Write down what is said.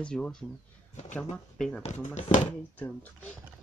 De hoje, né? Que é uma pena, porque é uma série e tanto.